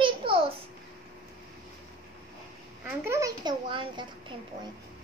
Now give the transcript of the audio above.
Pimples. I'm gonna make the one got a pimple.